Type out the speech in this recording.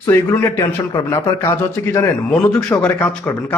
So এগুলো নিয়ে tension করবেন। আপনার কাজ হচ্ছে কি জানেন, মনোযোগ সহকারে কাজ করবেন।